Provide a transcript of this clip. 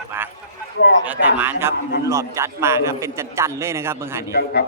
มา เหลือแต่หมานครับ หมุนรอบจัดมากครับ เป็นจันๆ เลยนะครับ เบิ่งหันนี่ ครับ